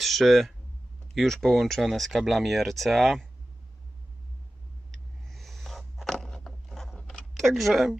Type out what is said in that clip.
3 już połączone z kablami RCA. Także.